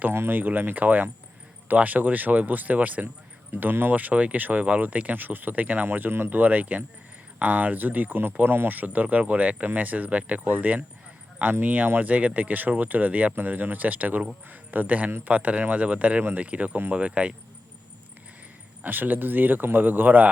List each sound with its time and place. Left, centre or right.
0.1 s speech: right
3.9 s speech: right
18.8 s speech: right